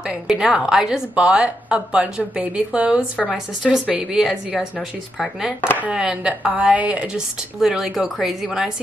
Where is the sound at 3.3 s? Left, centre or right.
Centre.